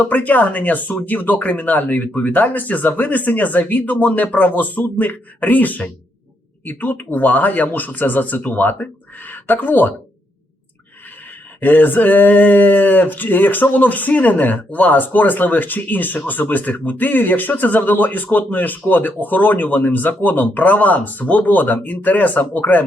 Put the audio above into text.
Притягнення суддів до кримінальної відповідальності за винесення завідомо неправосудних рішень. І тут, увага, я мушу це зацитувати. Так от, якщо воно вчинене, увага, з корисливих чи інших особистих мотивів, якщо це завдало істотної шкоди охоронюваним законом правам, свободам, інтересам окремих